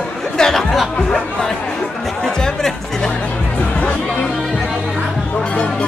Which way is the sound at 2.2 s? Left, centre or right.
Centre.